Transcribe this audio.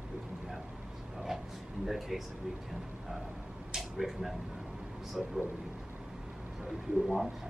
We can get. So in that case, we can recommend subdural lead. So if you want,